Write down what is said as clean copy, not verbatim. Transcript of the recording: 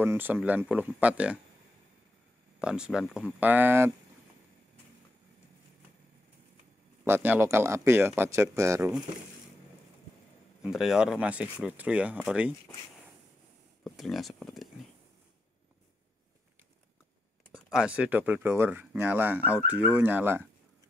94 ya. Tahun 94. Platnya lokal AB ya, pajak baru. Interior masih blue ya, ori. Putrinya seperti ini. AC double blower nyala, audio nyala.